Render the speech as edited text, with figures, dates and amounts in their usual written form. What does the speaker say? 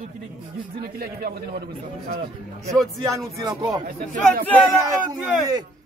Di nou kilè Guy Philippe ap rantre nan Pòtoprens lan. Jodi a nou di l ankò. Peyi a e pou nou l ye.